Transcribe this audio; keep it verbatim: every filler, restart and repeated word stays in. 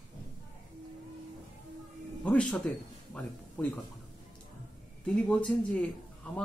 ভবিষ্যতের মানে পরিকল্পনা। তিনি বলছেন যে আমার।